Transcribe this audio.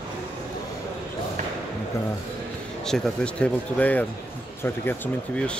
So I'm gonna sit at this table today and try to get some interviews.